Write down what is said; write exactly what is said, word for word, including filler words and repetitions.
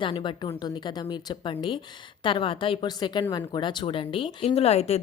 దాన్ని బట్టి ఉంటుంది కదా, మీరు చెప్పండి. తర్వాత ఇప్పుడు సెకండ్ వన్ కూడా చూడండి. ఇందులో అయితే.